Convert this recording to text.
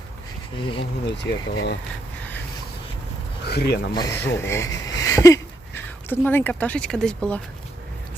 Я не могу найти этого хрена моржового. Тут маленька пташечка десь була.